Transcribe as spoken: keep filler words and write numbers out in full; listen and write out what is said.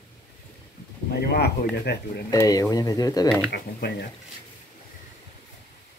Mas um arroz de verdura, né? É, arroz de verdura também. Pra acompanhar.